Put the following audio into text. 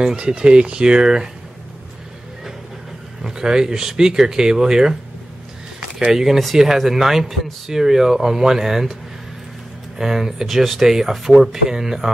Going to take your speaker cable here. Okay, you're going to see it has a 9-pin serial on one end and just a 4-pin